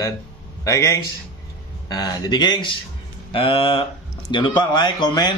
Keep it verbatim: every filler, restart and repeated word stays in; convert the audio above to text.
Oke, gengs. Nah, jadi gengs, eh, jangan lupa like, comment.